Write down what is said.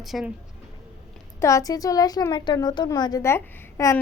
আছেন। তো আজকে চলে আসলাম একটা নতুন মজাদার রান্না।